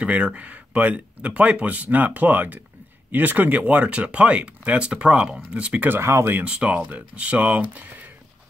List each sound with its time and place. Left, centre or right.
0.0 s speech: right
5.9 s speech: right
6.4 s speech: right